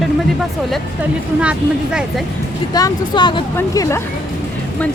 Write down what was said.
मध्ये बसवलेत, तर इथून आतमध्ये जायचं आहे. तिथं आमचं स्वागत पण केलं. म्हणजे.